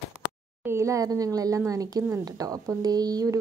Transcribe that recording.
വെയിലായിരുന്നു, ഞങ്ങളെല്ലാം നനയ്ക്കുന്നുണ്ട് കേട്ടോ. അപ്പം ദേ ഈ ഒരു